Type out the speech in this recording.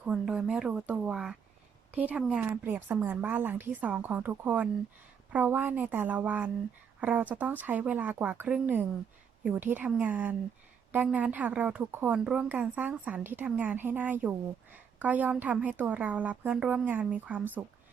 คุณโดยไม่รู้ตัว ที่ทำงานเปรียบเสมือนบ้านหลังที่สองของทุกคน เพราะว่าในแต่ละวันเราจะต้องใช้เวลากว่าครึ่งหนึ่งอยู่ที่ทำงาน ดังนั้นหากเราทุกคนร่วมกันสร้างสรรค์ที่ทำงานให้น่าอยู่ ก็ย่อมทำให้ตัวเราและเพื่อนร่วมงานมีความสุข